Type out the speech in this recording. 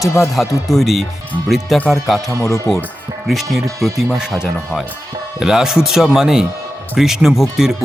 বা ধাতুর তৈরি বৃত্তাকার কাঠামোর ওপর কৃষ্ণের প্রতিমা সাজানো হয়। রাস উৎসব মানেই কৃষ্ণ ভক্তির।